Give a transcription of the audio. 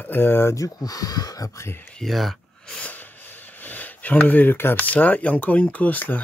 Du coup, après, il y a... J'ai enlevé le câble, ça. Il y a encore une cosse là.